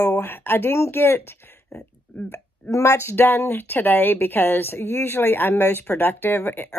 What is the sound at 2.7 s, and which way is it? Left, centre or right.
Speech, left.